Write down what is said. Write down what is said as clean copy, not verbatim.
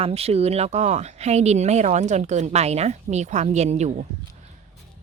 ความชื้นแล้วก็ให้ดินไม่ร้อนจนเกินไปนะ มีความเย็นอยู่